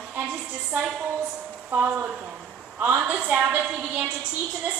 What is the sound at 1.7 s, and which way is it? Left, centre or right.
A woman's voice, right.